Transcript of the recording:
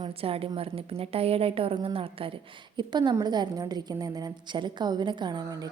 ചാടി മറിഞ്ഞ് പിന്നെ ടയേർഡായിട്ട് ഉറങ്ങുന്ന ആൾക്കാർ. ഇപ്പം നമ്മൾ കരഞ്ഞുകൊണ്ടിരിക്കുന്നത് എന്തിനാണെന്ന് വെച്ചാൽ കൗവിനെ കാണാൻ വേണ്ടിയിട്ട്.